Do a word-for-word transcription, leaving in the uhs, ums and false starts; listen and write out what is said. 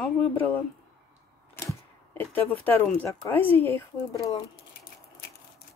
Выбрала. Это во втором заказе я их выбрала.